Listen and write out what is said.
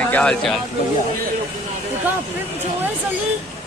क्या हाल चाल?